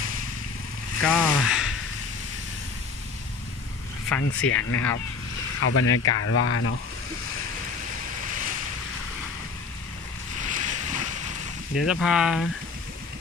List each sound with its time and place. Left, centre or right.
1.0 s a sound: centre
4.2 s speech: left
10.4 s boat: right
11.7 s speech: centre